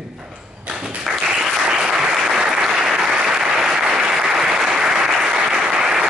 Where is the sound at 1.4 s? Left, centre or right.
Centre.